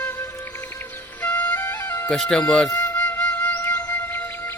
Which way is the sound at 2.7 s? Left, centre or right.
Left.